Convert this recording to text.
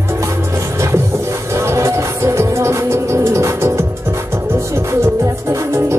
I want you to want me. I wish you could love me.